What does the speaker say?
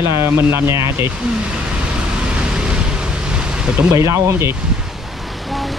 Là mình làm nhà hả chị? Ừ. Rồi chuẩn bị lâu không chị? Lâu.